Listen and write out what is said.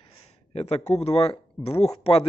Это куб двух.